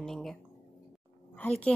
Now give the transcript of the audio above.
लेंगे। हल्के।